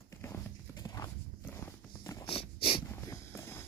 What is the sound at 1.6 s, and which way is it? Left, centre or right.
Walk, centre.